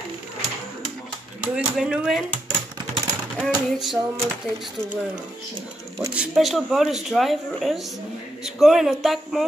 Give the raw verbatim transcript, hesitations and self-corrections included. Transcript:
Doing gonna win, and Salmo takes the win. What's special about his driver is, he's going attack mode.